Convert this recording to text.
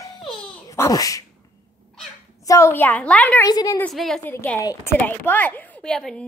So yeah, Lavender isn't in this video today, but we have a